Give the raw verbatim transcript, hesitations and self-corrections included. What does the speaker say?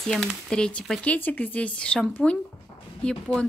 Третий пакетик. Здесь шампунь японский.